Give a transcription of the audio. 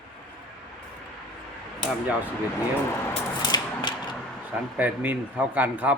ด้ามยาว 11 นิ้ว สัน 8 มิลเท่ากันครับ